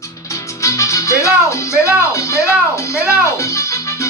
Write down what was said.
Melao, melao, melao, melao.